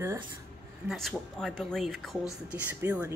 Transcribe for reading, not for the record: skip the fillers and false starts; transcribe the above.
Birth, and that's what I believe caused the disability.